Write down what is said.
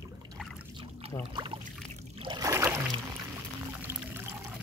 Oh.